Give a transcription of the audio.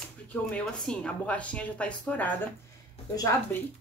Porque o meu, assim, a borrachinha já tá estourada. Eu já abri.